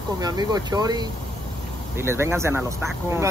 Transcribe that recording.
Con mi amigo Chori. Diles, vénganse a los tacos.